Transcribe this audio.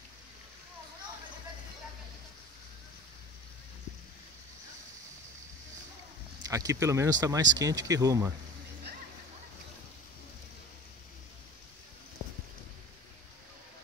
Aqui pelo menos está mais quente que Roma.